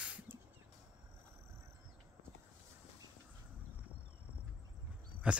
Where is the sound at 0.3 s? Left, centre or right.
Right.